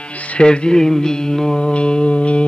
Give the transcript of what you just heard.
Sevdiğim.